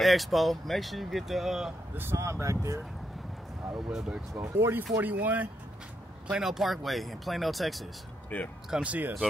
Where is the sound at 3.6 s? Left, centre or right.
Centre.